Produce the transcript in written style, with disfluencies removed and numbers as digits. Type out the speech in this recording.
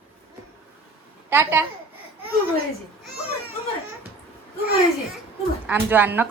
ટાટા. આમ જો આ.